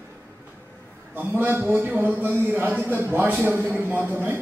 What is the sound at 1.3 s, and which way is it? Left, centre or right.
Speech, right.